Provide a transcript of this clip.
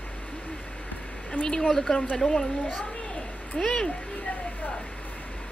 I'm eating all the crumbs. I don't want to lose.